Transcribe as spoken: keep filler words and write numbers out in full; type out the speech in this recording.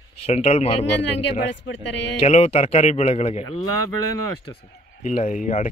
Central ಮಾಡಬಾರ್ದು ಹಂಗೆ ಬಳಸ್ಬಿಡ್ತಾರೆ. ಕೆಲವು ತರಕಾರಿ ಬೆಳೆಗಳಿಗೆ. ಎಲ್ಲ ಬೆಳೆನೂ ಅಷ್ಟೇ ಸರ್. ಇಲ್ಲ, ಈ ಅಡಿಕೆ.